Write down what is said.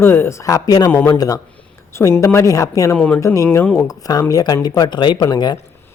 ஒரு ஹாப்பியான மொமெண்ட் தான். ஸோ இந்த மாதிரி ஹாப்பியான மொமெண்ட்டும் நீங்களும் உங்கள் ஃபேமிலியாக கண்டிப்பாக ட்ரை பண்ணுங்கள்.